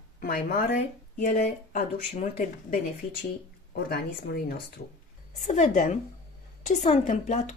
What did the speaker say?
Mai mare, ele aduc și multe beneficii organismului nostru. Să vedem ce s-a întâmplat.